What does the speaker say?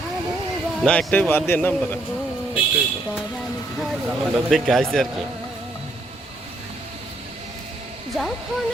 না, একটাই বাদ দিয়ে না, আপনারা একটাই আমরা দেখে আইছি আর কি। যখন।